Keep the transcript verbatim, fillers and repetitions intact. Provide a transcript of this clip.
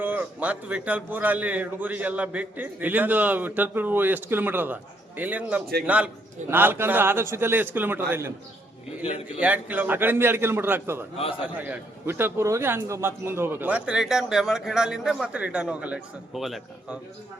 ಮತ್ತೆ ವಿಠಲ್ಪುರ ಅಲ್ಲಿ ಹುಡುಗರಿಗೆಲ್ಲ ಬಿಟ್ಟು. ಇಲ್ಲಿಂದ ವಿಠಲ್ಪುರ ಎಷ್ಟು ಕಿಲೋಮೀಟರ್ ಅದ? ಇಲ್ಲಿಂದ ನಾಲ್ಕು. ನಾಲ್ಕು ಅಂದ್ರೆ ಆದರ್ಶ ವಿದ್ಯಾಲಯ ಎಷ್ಟು ಕಿಲೋಮೀಟರ್ ಅದ ಇಲ್ಲಿಂದ? ಎರಡು ಕಿಲೋಮೀಟರ್. ಆ ಕಡೆಯಿಂದ ಎರಡು ಕಿಲೋಮೀಟರ್ ಆಗ್ತದ. ವಿಠಲ್ಪುರ ಹೋಗಿ ಹಂಗ ಮತ್ತೆ ಮುಂದೆ ಹೋಗ್ಬೇಕು. ಮತ್ತೆ ರಿಟರ್ನ್ ಬೆಮಳಖೇಡಲಿಂದ ಮತ್ತೆ ರಿಟರ್ನ್ ಹೋಗಲ್ಲ ಸರ್. ಹೋಗಲೆಕ್ಕ.